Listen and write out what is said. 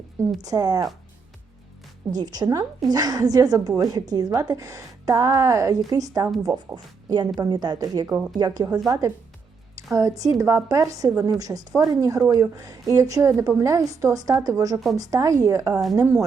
Це дівчина, я забула, як її звати, та якийсь там Вовков. Я не пам'ятаю теж, як його звати. Ці два перси, вони вже створені грою, і якщо я не помиляюсь, то стати вожаком стаї не можна.